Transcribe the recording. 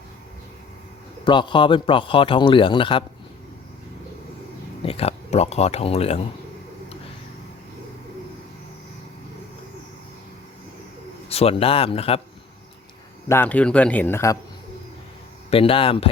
ปลอกคอเป็นปลอกคอทองเหลืองนะครับ นี่ครับปลอกคอทองเหลือง ส่วนด้ามนะครับ ด้ามที่เพื่อนๆเห็นนะครับ เป็นด้าม